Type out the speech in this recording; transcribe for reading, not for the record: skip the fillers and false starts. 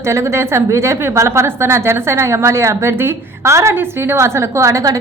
Telugu Desam BJP బలపరుస్తున్న Janasena MLA అభ్యర్థి ఆరణి శ్రీనివాసులకు అడుగడుగు.